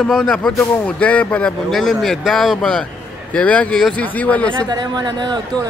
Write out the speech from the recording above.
Tomar una foto con ustedes para ponerle mi estado, para que vean que yo sí sigo a los Mañana estaremos a las 9 de octubre.